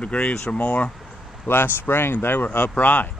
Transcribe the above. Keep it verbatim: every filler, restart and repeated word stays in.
Degrees or more. Last spring they were upright.